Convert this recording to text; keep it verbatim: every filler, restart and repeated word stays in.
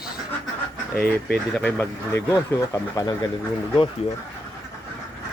Eh, pwede na kayo magnegosyo, kamukha ng ganun yung negosyo.